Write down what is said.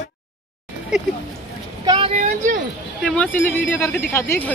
कहाँ गए अंजू? ते मौसी ने वीडियो करके दिखा दी एक बार।